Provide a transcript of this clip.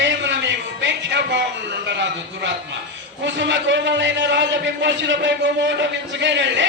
మీకు ఉపేక్షాభావములు ఉండరాదు దురాత్మ. కుసుమ కోమలైన రాజబింబశిలపై మోమోట మించుకైన.